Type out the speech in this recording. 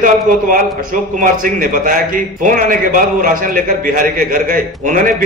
कोतवाल अशोक कुमार सिंह ने बताया कि फोन आने के बाद वो राशन लेकर बिहारी के घर गए। उन्होंने।